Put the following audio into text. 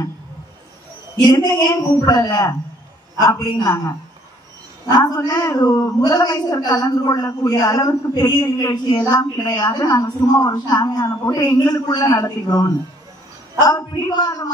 என்ன ஏன் கூப்பிடல அப்படின்னாங்க. நான் சொன்னேன், முதலமைச்சர் கலந்து கொள்ளக்கூடிய அளவுக்கு பெரிய நிகழ்ச்சி எல்லாம் கிடையாது, நாங்க சும்மா ஒரு சாமியான போட்டு எங்களுக்குள்ள நடத்திக்கிறோம்னு. அவர் பிடிவாதமா.